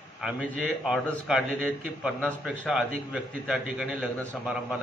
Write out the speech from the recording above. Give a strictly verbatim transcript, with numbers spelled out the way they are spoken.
आम्ही जे ऑर्डर्स काढलेले आहेत की पन्नासपेक्षा अधिक व्यक्ती त्या ठिकाणी लग्न समारंभाला.